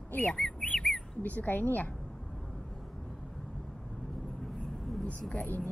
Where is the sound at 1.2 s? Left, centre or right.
Left.